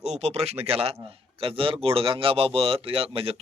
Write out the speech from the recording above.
उपप्रश्न केला का जर घोडगंगाबाबत या म्हणजे.